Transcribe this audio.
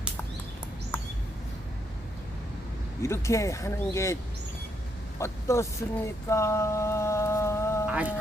이렇게 하는 게 어떻습니까? 아니.